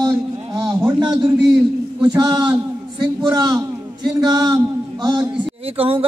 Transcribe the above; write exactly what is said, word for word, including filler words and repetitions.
और होडना दुर्बील, कुछाल, सिंहपुरा, चिनगाम और इसी यही कहूँगा।